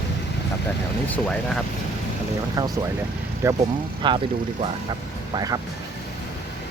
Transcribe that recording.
นะครับแต่แถวนี้สวยนะครับทะเลค่อนข้างสวยเลย เดี๋ยวผมพาไปดูดีกว่าครับไปครับ